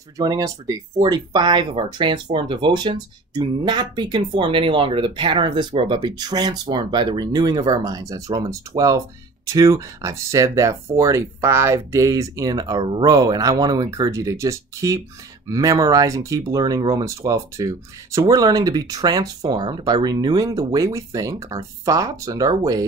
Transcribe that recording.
For joining us for day 45 of our Transformed Devotions. Do not be conformed any longer to the pattern of this world, but be transformed by the renewing of our minds. That's Romans 12:2. I've said that 45 days in a row, and I want to encourage you to just keep memorizing, keep learning Romans 12:2. So we're learning to be transformed by renewing the way we think, our thoughts and our ways.